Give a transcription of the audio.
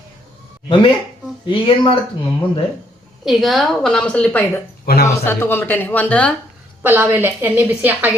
Mummy, ಈಗೇನ್ ಮಾಡ್ತ ಮುಂದೆ? ಈಗ ಒಣ ಮಸಾಲೆ ಇದು. ಒಣ ಮಸಾಲೆ. ತಗೊಂಡ್ಬಿಟ್ಟೇನೆ. ಒಂದು ಪಲಾವ್ ಎಲೆ, ಎಣ್ಣೆ ಬಿಸಿ.